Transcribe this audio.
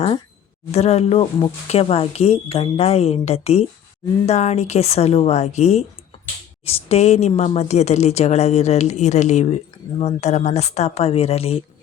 ಅದರಲ್ಲೂ ಮುಖ್ಯವಾಗಿ ಗಂಡ ಹೆಂಡತಿ ಹೊಂದಾಣಿಕೆ ಸಲುವಾಗಿ ಎಷ್ಟೇ ನಿಮ್ಮ ಮಧ್ಯದಲ್ಲಿ ಜಗಳ ಇರಲಿ, ಒಂಥರ ಮನಸ್ತಾಪವಿರಲಿ.